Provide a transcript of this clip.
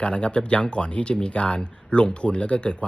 การระงับยับยั้งก่อนที่จะมีการลงทุนแล้วก็เกิดความ